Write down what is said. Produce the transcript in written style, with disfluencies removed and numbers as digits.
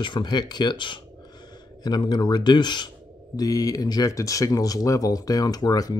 From Heckyts, and I'm going to reduce the injected signals level down to where I can